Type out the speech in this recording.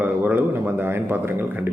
ஓரளவு நம்ம அந்த அயன் பாத்திரங்கள் கண்டிப்பாக.